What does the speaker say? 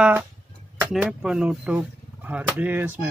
Ini penutup harddisk.